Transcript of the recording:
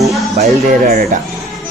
బయలుదేరాడట.